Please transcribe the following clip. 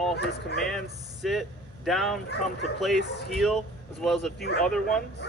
All his commands: sit, down, come to place, heel, as well as a few other ones.